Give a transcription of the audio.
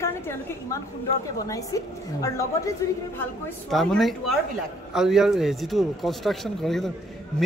কাৰণে তেওঁলোকে ইমান সুন্দৰকে বনাইছিল। আৰু লগতে যদি তুমি ভালকৈ চোৱা, তাৰমানে দুৱাৰবিলাক আৰু ইয়াৰ যিটো কনষ্ট্ৰাকশ্যন কৰে, সেইটো।